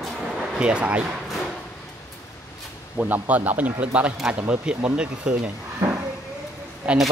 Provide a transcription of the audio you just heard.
PSI 4 17 10ខ្ញុំភ្លេចបាត់ហើយអាចតែមើលភាគមុនទៅគឺឃើញហើយ។ ហើយនៅ